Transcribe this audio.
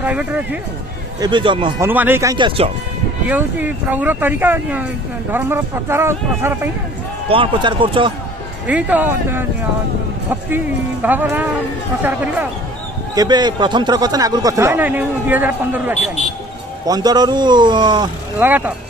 ପ୍ରାଇଭେଟରେ ଅଛି। ଏବେ ହନୁମାନ ହେଇ କାହିଁକି ଆସିଛ? ଇଏ ହେଉଛି ପ୍ରଭୁର ତରିକା, ଧର୍ମର ପ୍ରଚାର ଆଉ ପ୍ରସାର ପାଇଁ। କ'ଣ ପ୍ରଚାର କରୁଛ? ଏଇ ତ ଭକ୍ତି ଭାବନା ପ୍ରଚାର କରିବା। କେବେ ପ୍ରଥମ ଥର କରିଛ ନା ଆଗରୁ କରିଥିଲ? ନାଇଁ, ମୁଁ 2015ରୁ ଆସିଲାଣି। 15ରୁ ଲଗାତାର।